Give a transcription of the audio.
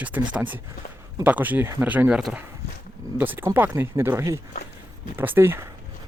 Частини станції. Ну, також і мережа інвертор досить компактний, недорогий і простий.